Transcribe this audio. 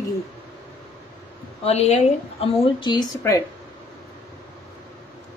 घी और लिया ये अमूल चीज़ स्प्रेड।